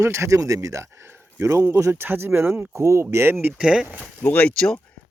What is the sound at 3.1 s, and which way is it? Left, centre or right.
Speech, right.